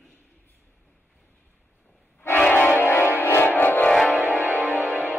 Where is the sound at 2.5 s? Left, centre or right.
Left.